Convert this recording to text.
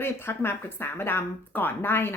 รีบทักมาปรึกษามาดามก่อนได้นะ